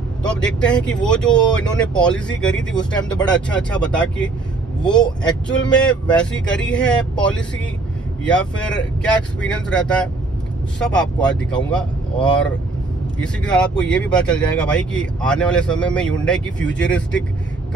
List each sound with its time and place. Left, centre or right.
0.2 s speech: centre
5.5 s speech: centre